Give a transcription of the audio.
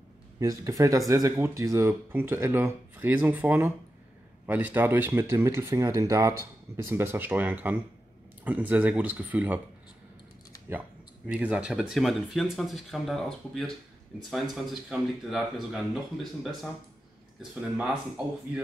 Mir gefällt das sehr, sehr gut, diese punktuelle Fräsung vorne, weil ich dadurch mit dem Mittelfinger den Dart ein bisschen besser steuern kann und ein sehr, sehr gutes Gefühl habe. Ja, wie gesagt, ich habe jetzt hier mal den 24 Gramm Dart ausprobiert. In 22 Gramm liegt der Dart mir sogar noch ein bisschen besser. Ist von den Maßen auch wieder